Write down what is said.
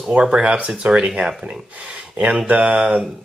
Or perhaps it's already happening. And